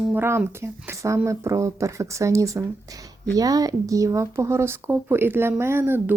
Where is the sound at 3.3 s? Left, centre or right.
Right.